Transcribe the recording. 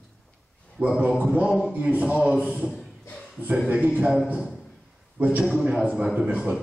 و با کدام احساس زندگی کرد و چگونه از مردم خود.